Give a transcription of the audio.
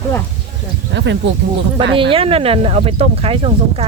แล้วเป็นปลูก บัดนี้ยามนั้นน่ะเอาไปต้มขายช่วงสงกรานต์